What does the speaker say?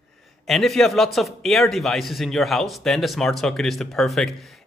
And if you have lots of air devices in your house, then the SmartSocket is the perfect